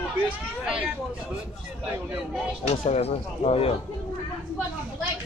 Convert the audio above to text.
What's that? Oh, yeah.